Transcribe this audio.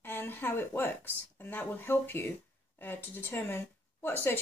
and how it works, and that will help you to determine what search